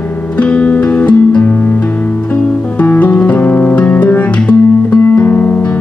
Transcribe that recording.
(no speech)